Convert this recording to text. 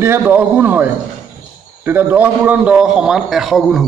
যদিহে 10 গুণ হয়, তেতিয়া 10 পূৰণ 10 সমান 100 গুণ হ'ব।